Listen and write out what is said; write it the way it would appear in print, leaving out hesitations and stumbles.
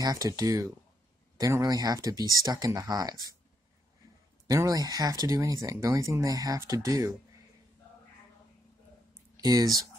Have to do. They don't really have to be stuck in the hive. They don't really have to do anything. The only thing they have to do is